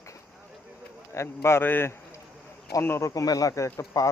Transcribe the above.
একবারে অন্যরকম এলাকায় একটা পার্ক।